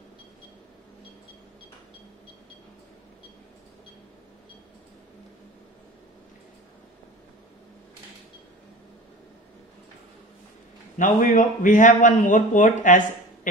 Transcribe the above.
Now we have one more port as